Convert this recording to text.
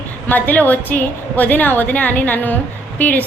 మధ్యలో వచ్చి వదిన వదిన అని నన్ను పీడిస్తుంది.